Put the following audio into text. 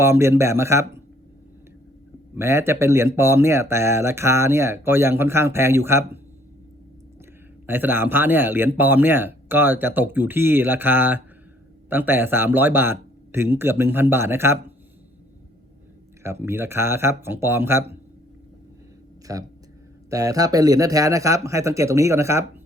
ลอมเลียนแบบนะครับ แม้จะเป็นเหรียญปลอมเนี่ย แต่ราคาเนี่ยก็ยังค่อนข้างแพงอยู่ครับ ในสนามพระเนี่ยเหรียญปลอมเนี่ยก็จะตกอยู่ที่ราคา ตั้งแต่ 300 บาทถึงเกือบ 1,000 บาทนะครับ ครับมีราคาครับของปลอมครับ ครับ แต่ถ้าเป็นเหรียญแท้ๆนะครับ ให้สังเกตตรงนี้ก่อนนะครับ